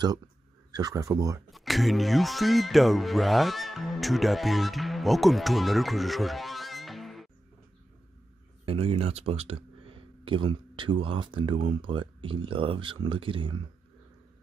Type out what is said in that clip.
Up, subscribe for more. Can you feed the rat to the birdie? Welcome to another crazy. I know you're not supposed to give him too often to him, but he loves them. Look at him.